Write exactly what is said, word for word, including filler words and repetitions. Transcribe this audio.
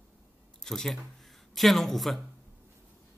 首先，天龙股份。